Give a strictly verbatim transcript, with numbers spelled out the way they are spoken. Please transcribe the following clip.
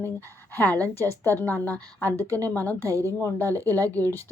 హేళన చేస్తారు నాన్న. అందుకనే మనం ధైర్యంగా ఉండాలి. ఇలా ఏడుస్తూ.